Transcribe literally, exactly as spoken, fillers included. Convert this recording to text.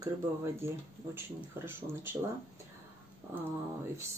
Рыба в воде. Очень хорошо начала.